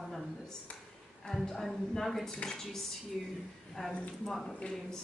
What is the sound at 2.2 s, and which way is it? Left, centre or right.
Speech, centre.